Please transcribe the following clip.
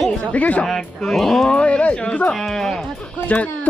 できました。おー、偉い。行くぞ。じゃあ。